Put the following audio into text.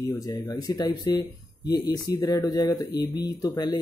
हो जाएगा। इसी टाइप से ये AC इधर ऐड हो जाएगा तो AB तो पहले।